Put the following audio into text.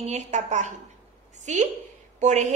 En esta página, ¿sí? Por ejemplo,